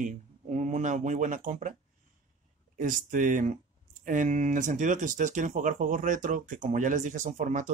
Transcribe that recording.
Una muy buena compra. En el sentido de que si ustedes quieren jugar juegos retro, que como ya les dije son formato